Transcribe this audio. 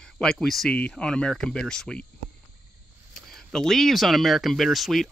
like we see on American bittersweet. The leaves on American bittersweet